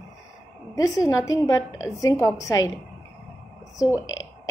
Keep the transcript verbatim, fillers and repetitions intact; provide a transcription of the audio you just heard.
This is nothing but zinc oxide. So